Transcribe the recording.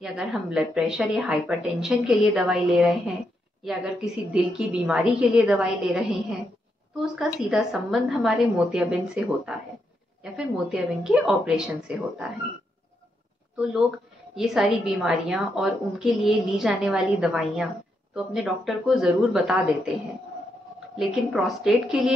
या अगर हम ब्लड प्रेशर या हाइपरटेंशन के लिए दवाई ले रहे हैं, या अगर किसी दिल की बीमारी के लिए दवाई ले रहे हैं, तो उसका सीधा संबंध हमारे मोतियाबिंद से होता है या फिर मोतियाबिंद के ऑपरेशन से होता है। तो लोग ये सारी बीमारियां और उनके लिए ली जाने वाली दवाइयाँ तो अपने डॉक्टर को ज़रूर बता देते हैं, लेकिन प्रोस्टेट के लिए।